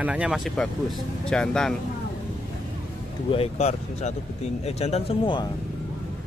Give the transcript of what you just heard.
Anaknya masih bagus, jantan. Dua ekor, sing satu betina, jantan semua.